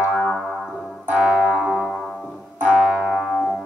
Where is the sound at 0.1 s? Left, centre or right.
Centre.